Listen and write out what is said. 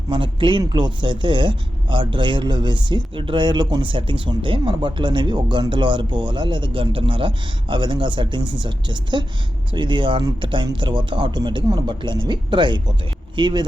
మన clean clothes అయితే ఆ డ్రయర్లో వేసి, ఈ డ్రయర్లో కొన్ని సెట్టింగ్స్ ఉంటాయి. మన బట్టలు అనేవి ఒక గంటలో ఆరిపోవాలా లేదా గంటన్నర, ఆ విధంగా సెట్టింగ్స్ని సెట్ చేస్తే సో ఇది అంత టైం తర్వాత ఆటోమేటిక్గా మన బట్టలు అనేవి డ్రై అయిపోతాయి. ఈ విధంగా.